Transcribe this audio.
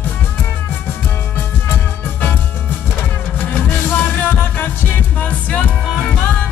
En el barrio La Cachimba se han formado.